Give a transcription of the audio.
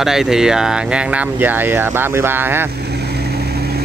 Ở đây thì ngang 5 dài 33 ha.